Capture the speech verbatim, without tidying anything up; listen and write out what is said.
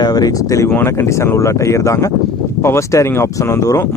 Average தெளிவான கண்டிஷனில் உள்ள டயர் தாங்க. Power steering option வந்து வரும்.